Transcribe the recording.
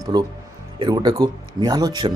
ఎరుగుటకు మీ ఆలోచన.